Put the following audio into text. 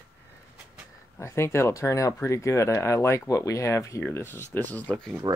I think that'll turn out pretty good. I like what we have here. This is looking great.